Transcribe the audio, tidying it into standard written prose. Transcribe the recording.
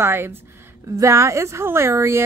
Sides. That is hilarious.